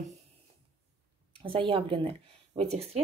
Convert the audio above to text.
Заявлены в этих средствах.